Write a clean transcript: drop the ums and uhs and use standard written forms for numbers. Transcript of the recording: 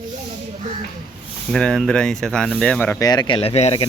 എന്തിനാ സാധനം വേഗം പറ. പേരക്കല്ലേ, പേരക്കന്റെ.